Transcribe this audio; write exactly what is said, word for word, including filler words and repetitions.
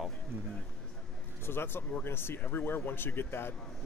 Mm-hmm. So is that something we're gonna see everywhere once you get that?